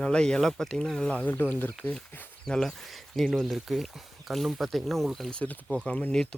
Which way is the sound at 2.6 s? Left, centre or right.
Centre.